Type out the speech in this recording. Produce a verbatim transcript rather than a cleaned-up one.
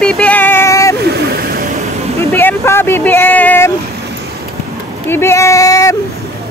B B M! B B M po, B B M! B B M!